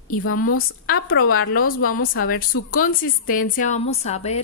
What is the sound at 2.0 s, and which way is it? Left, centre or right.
A woman's voice, left.